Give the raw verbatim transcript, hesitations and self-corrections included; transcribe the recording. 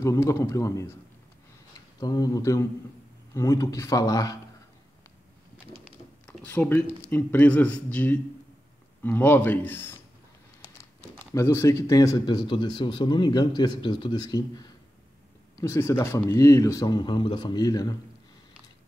Eu nunca comprei uma mesa. Então não tenho muito o que falar sobre empresas de móveis. Mas eu sei que tem essa empresa toda, se eu, se eu não me engano, tem essa empresa Todeschini. Não sei se é da família ou se é um ramo da família, né?